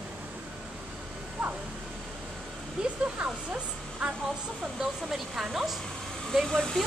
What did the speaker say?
Well, these two houses are also from those Americanos. They were built.